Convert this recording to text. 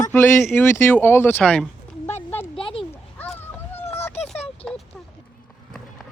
Play with you all the time. But Daddy, oh, look at some cute puppy.